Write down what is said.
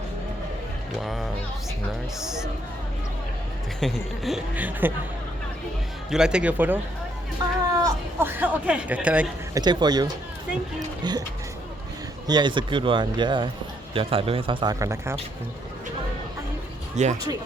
Wow, it's nice. You like take your photo? Okay. Can I check for you? Thank you. Here is a good one, yeah. เดี๋ยวถ่ายรูปให้สาวๆก่อนนะครับ Yeah.